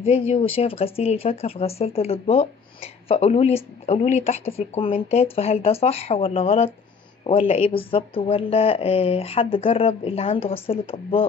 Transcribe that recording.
الفيديو وشاف غسيل الفاكهة في غسالة الاطباق، فقولوا لي تحت في الكومنتات، فهل ده صح ولا غلط ولا إيه بالظبط، ولا حد جرب اللي عنده غسالة اطباق.